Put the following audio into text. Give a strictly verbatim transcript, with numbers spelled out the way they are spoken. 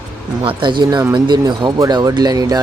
માતાજીના મંદિરની હોપડા વડલાની ડાળ.